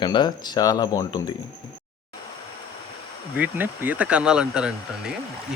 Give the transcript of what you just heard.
చాలా బాగుంటుంది. వీటిని పీత కన్నాలు అంటారంటండి. ఈ